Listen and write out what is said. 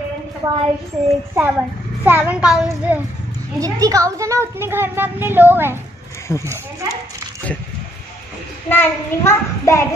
5 6 7 7 cows. जितनी cause है ना उतने घर में अपने लोग हैं। नानी माँ बैठ।